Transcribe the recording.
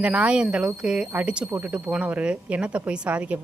இந்த நாயை இந்த அளவுக்கு அடித்து போட்டுட்டு போனவர் என்னத்தை போய் சாதிக்க?